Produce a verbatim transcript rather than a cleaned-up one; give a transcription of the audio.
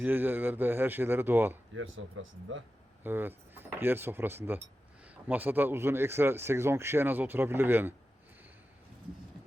Yiyecekleri de her şeyleri doğal. Yer sofrasında. Evet. Yer sofrasında. Masada uzun ekstra sekiz on kişi en az oturabilir yani.